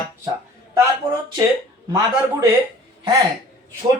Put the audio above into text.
আচ্ছা, তারপর হচ্ছে মাদারবোর্ডে, হ্যাঁ, সঠিক।